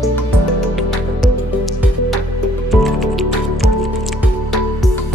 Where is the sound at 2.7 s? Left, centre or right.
Centre.